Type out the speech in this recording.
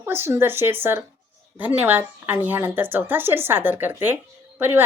खूपच सुंदर शेर सर, धन्यवाद. आणि ह्यानंतर चौथा शेर सादर करते. परिवार.